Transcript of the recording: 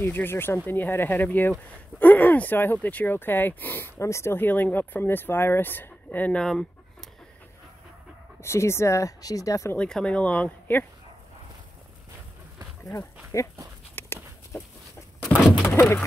Procedures or something you had ahead of you. So I hope that you're okay. I'm still healing up from this virus, and she's definitely coming along. Here, girl, here.